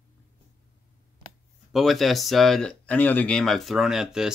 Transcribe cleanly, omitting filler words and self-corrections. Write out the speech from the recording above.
But with that said, any other game I've thrown at this